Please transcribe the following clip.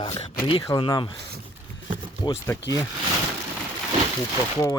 Так, приїхали нам ось такі упаковані.